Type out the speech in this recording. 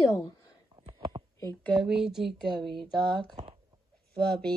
Hickory dickory dock.